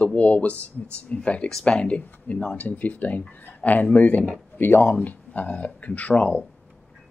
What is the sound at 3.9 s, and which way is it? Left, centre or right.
Speech, left.